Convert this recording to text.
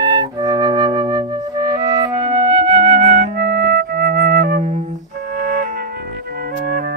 (no speech)